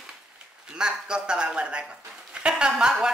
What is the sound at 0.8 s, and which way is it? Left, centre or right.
Speech, centre.